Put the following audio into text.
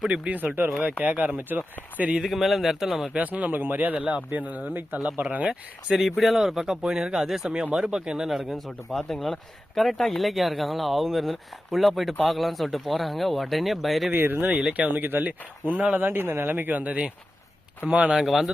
இப்படி இப்படின்னு சொல்லிட்டு ஒரு வகை கேட்க ஆரம்பிச்சிடும். சரி, இதுக்கு மேலே இந்த இடத்துல நம்ம பேசணும், நம்மளுக்கு மரியாதை இல்லை அப்படின்ற நிலைமைக்கு தள்ளப்படுறாங்க. சரி, இப்படியெல்லாம் ஒரு பக்கம் போயின்னு இருக்கு. அதே சமயம் மறுபக்கம் என்ன நடக்குதுன்னு சொல்லிட்டு பார்த்தீங்கன்னா, கரெக்டாக இலக்கியா இருக்காங்களா, அவங்க இருந்து உள்ளே போயிட்டு பார்க்கலாம்னு சொல்லிட்டு போகிறாங்க. உடனே பைரவி இருந்து இலக்கியா நோக்கி தள்ளி, உன்னால தாண்டி இந்த நிலைமைக்கு வந்ததே அம்மா, நாங்கள் வந்து.